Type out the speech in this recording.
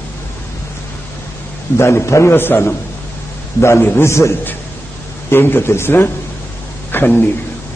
దాని పర్యవసానం, దాని రిజల్ట్ ఏంటో తెలిసిన కన్నీళ్ళు.